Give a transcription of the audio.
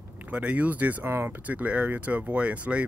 But they used this particular area to avoid enslavement.